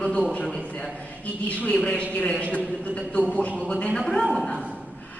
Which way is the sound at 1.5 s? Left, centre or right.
Left.